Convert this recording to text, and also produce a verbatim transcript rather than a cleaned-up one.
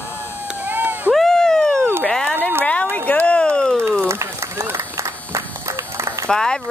Woo! Round and round we go. Five.